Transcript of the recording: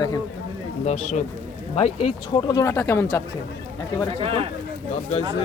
দেখেন দর্শক ভাই, এই ছোট জোড়াটা কেমন চাচ্ছে? একেবারে ছোট।